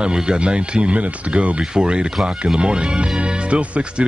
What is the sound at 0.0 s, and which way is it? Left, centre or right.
Speech, right.